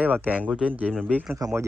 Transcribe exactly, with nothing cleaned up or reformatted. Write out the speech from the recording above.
Ba càng của chú anh chị mình biết nó không bao giờ.